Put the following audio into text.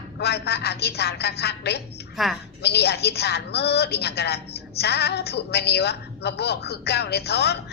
ไหว้พระอธิษฐานคักๆ เด้ ค่ะ แม่นีอธิษฐานเมิดอีหยังก็ได้ สาธุ แม่นีว่า มาบอกคือเก่าเลยท้อน